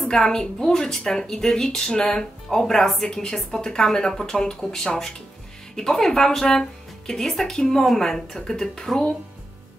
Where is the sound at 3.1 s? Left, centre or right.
Centre.